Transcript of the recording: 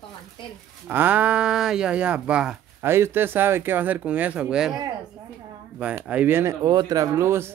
Mantel. Ah, ya, ya, va. Ahí usted sabe qué va a hacer con eso, abuela. Va, ahí viene otra blusa.